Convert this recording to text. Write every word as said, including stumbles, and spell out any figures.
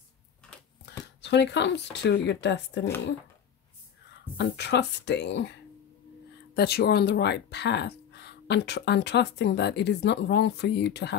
So when it comes to your destiny and trusting that you are on the right path, and, tr- and trusting that it is not wrong for you to have